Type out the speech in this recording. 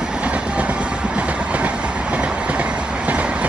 (no speech)